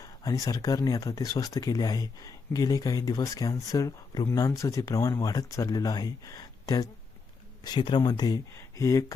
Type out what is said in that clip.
आणि सरकारने आता ते स्वस्त केले आहे. गेले काही दिवस कॅन्सर रुग्णांचं जे प्रमाण वाढत चाललेलं आहे, त्या क्षेत्रामध्ये हे एक.